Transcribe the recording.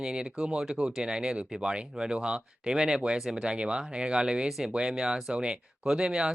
ချိန်တစ်ခုမဟုတ်တစ်ခုတင်နိုင်တဲ့သူဖြစ်ပါတယ်။ရိုနယ်ဒိုဟာဒိန်းမတ်နဲ့ပွဲစဉ်မတိုင်ခင်မှာနိုင်ငံတကာလက်ရွေးစင်ပွဲအများဆုံးနဲ့ဂိုးသွင်းများ